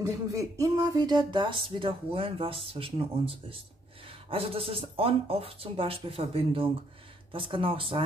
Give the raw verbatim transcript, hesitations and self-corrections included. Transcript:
Indem wir immer wieder das wiederholen, was zwischen uns ist. Also das ist On-Off zum Beispiel Verbindung. Das kann auch sein.